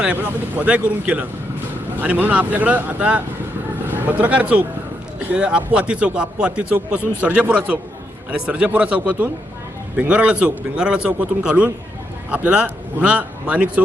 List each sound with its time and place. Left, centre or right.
0.0 s speech: right